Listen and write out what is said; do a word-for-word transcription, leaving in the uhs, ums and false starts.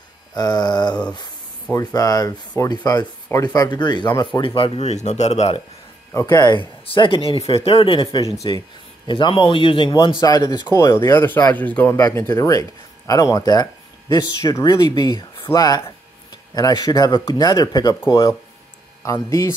Uh, forty-five, forty-five, forty-five degrees. I'm at forty-five degrees, no doubt about it. Okay, second inefficiency, third inefficiency is I'm only using one side of this coil. The other side is going back into the rig. I don't want that. This should really be flat, and I should have another pickup coil on these.